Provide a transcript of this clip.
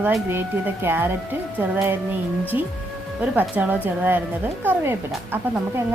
ചെറുതായി ഗ്രേറ്റ് ചെയ്ത ക്യാരറ്റ്, ചെറുതായി അരിഞ്ഞ ഇഞ്ചി, ഒരു പച്ചമുളക് ചെറുതായി അരിഞ്ഞത്, കറിവേപ്പില. അപ്പം നമുക്ക് എങ്ങനെ